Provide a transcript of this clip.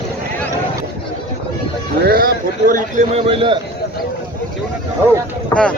हे फोटोवर इकले मग बैल हो. हा.